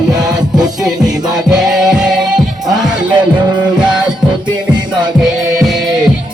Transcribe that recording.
ಸ್ತುತಿ ನಿಮಗೆ, ಹಲ್ಲೆಲೂಯಾ, ಸ್ತುತಿ ನಿಮಗೆ.